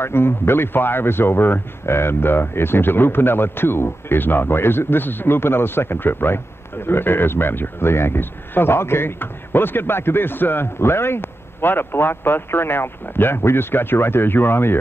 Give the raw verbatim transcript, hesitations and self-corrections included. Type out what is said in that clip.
Martin, Billy Five is over, and uh, it seems that Lou Piniella, too, is not going. Is it, this is Lou Piniella's second trip, right? As manager for the Yankees. Sounds like okay. Well, let's get back to this. Uh, Larry? What a blockbuster announcement. Yeah, we just got you right there as you were on the air.